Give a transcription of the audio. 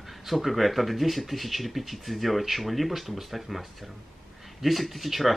Сколько говорят, надо 10 тысяч репетиций сделать чего-либо, чтобы стать мастером. 10 тысяч раз.